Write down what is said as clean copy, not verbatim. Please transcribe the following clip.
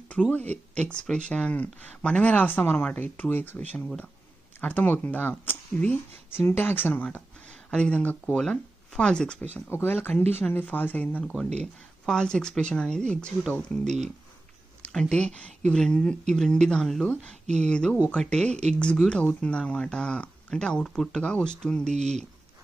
True expression మనమే రాస్తాం అనమాట. ఈ ట్రూ ఎక్స్ప్రెషన్ కూడా అర్థమవుతుందా? ఇది సింటాక్స్ అనమాట. అదేవిధంగా colon false expression. ఒకవేళ కండిషన్ అనేది ఫాల్స్ అయిందనుకోండి, ఫాల్స్ ఎక్స్ప్రెషన్ అనేది ఎగ్జిక్యూట్ అవుతుంది. అంటే ఇవి రెండు దానిలో ఏదో ఒకటే ఎగ్జిక్యూట్ అవుతుంది అనమాట, అంటే అవుట్పుట్గా వస్తుంది.